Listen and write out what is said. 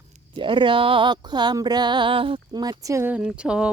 จะรอความรักมาชื่นช